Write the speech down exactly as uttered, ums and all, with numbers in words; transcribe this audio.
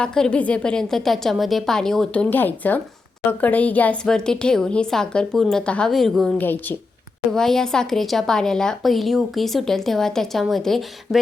साखर भिजेपर्यंत त्याच्यामध्ये पाणी ओतून घ्यायचं. कढई गॅसवरती ठेवून ही साखर पूर्णतः विरघळून घ्यायची. जेव्हा या साखरेच्या पाण्याला पहिली उकळी सुटेल तेव्हा त्याच्यामध्ये.